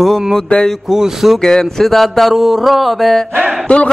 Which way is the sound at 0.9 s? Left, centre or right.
Centre.